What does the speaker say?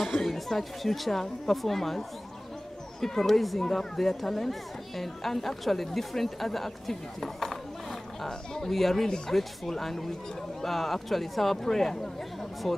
With such future performers, people raising up their talents and actually different other activities. We are really grateful, and actually it's our prayer for